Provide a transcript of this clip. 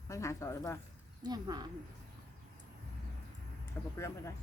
มันหาสอหรือเปล่า ยังหา เอาปเปลืองไปได้